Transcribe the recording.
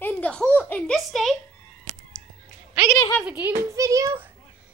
In this day, I'm gonna have a gaming video.